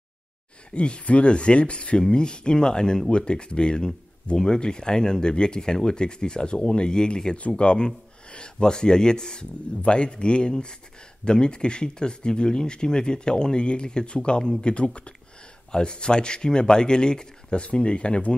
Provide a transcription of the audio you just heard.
Ich würde selbst für mich immer einen Urtext wählen, womöglich einen, der wirklich ein Urtext ist, also ohne jegliche Zugaben, was ja jetzt weitgehend damit geschieht, dass die Violinstimme wird ja ohne jegliche Zugaben gedruckt, als Zweitstimme beigelegt. Das finde ich eine